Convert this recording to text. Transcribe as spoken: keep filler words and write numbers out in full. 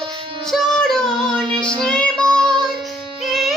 চরণ সেবার।